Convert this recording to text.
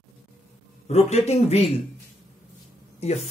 Rotating wheel, ये।